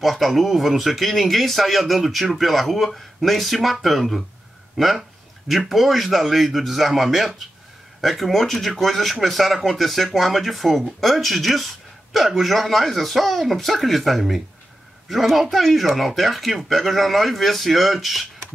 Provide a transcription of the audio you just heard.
Porta-luva, não sei o quê, e ninguém saía dando tiro pela rua, nem se matando, né? Depois da lei do desarmamento, é que um monte de coisas começaram a acontecer com arma de fogo. Antes disso, pega os jornais, é só, não precisa acreditar em mim. O jornal tá aí, jornal tem arquivo, pega o jornal e vê se antes